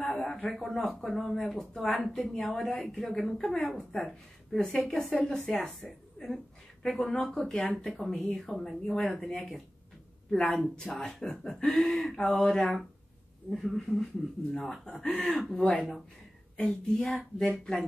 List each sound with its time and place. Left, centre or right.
0.0 s a sound: centre
0.5 s a woman's voice: centre
7.7 s a woman's voice: centre
16.6 s a woman's voice: centre